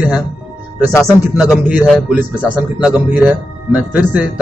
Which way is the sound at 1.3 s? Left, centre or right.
Centre.